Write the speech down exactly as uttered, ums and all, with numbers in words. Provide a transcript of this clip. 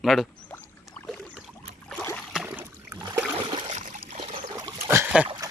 నడు.